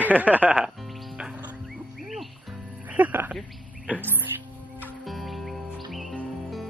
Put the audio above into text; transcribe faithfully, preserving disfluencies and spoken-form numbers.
Here.